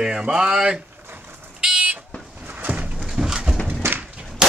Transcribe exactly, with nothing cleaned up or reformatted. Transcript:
Stand by.